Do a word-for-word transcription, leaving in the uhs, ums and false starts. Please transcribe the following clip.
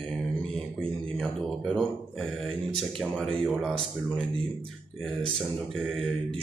Mi, quindi mi adopero, eh, inizio a chiamare io l'A S P lunedì, eh, essendo che il